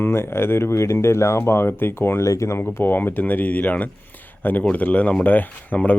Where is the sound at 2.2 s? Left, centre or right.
Left.